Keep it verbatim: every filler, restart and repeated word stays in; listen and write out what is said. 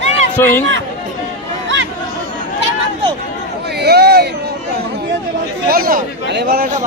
Throwing.